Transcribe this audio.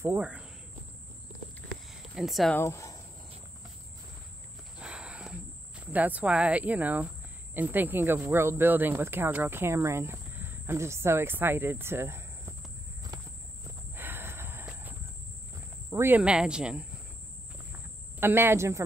Before. And so that's why, you know, in thinking of world building with Cowgirl Kamryn, I'm just so excited to reimagine, imagine for